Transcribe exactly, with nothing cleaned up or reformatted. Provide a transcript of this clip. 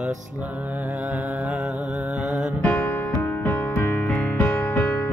Land.